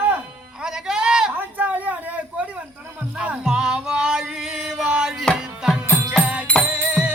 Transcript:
பாஞ்சாலி அடே கோடி வந்தனம் அண்ணா. அம்மா வாழி வாழி தங்கையே.